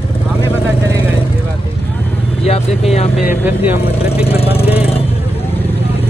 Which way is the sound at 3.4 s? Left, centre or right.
Centre.